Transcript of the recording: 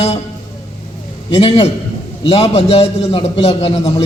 ഇനങ്ങൾ എല്ലാ പഞ്ചായത്തിലും നടപ്പിലാക്കാനാണ് നമ്മൾ.